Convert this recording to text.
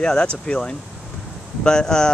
Yeah, that's appealing. But